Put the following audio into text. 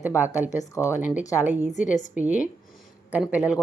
బాగా కలిపేసుకోవాలండి. చాలా easy recipe, కానీ పిల్లలు.